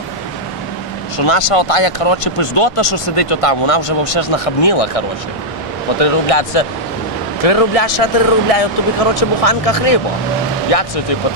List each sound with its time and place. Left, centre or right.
1.1 s speech: left